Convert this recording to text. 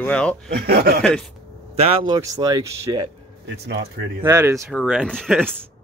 Well, that looks like shit. It's not pretty. That is horrendous.